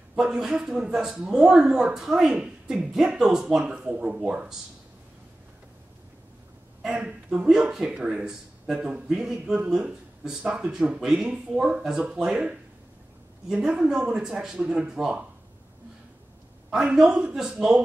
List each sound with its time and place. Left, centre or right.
0.1 s speech: centre
7.2 s speech: centre
16.7 s speech: centre